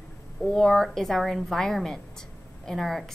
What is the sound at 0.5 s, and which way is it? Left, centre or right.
A woman's voice, centre.